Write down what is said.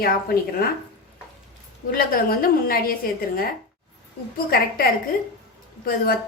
Of பண்ணிக்கலாம். உருளைக்கிழங்கு வந்து முன்னாடியே சேர்த்துருங்க. உப்பு கரெக்டாக இருக்குது. இப்போ இது.